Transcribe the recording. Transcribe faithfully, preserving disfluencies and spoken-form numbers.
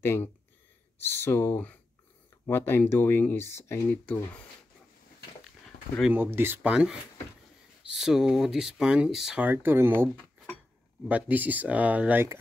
Tank. So what I'm doing is I need to remove this pan. So this pan is hard to remove, but this is uh, like.